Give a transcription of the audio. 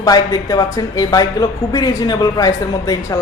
Bike দেখতে পাচ্ছেন, এই বাইকগুলো খুবই রিজনেবল প্রাইসের মধ্যে ইনশাল্লাহ।